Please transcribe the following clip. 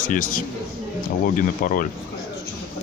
Есть логин и пароль.